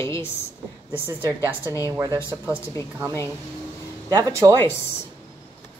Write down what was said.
This is their destiny, where they're supposed to be coming. They have a choice.